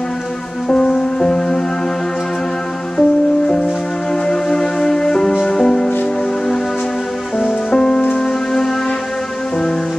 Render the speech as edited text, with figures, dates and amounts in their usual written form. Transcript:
(no speech)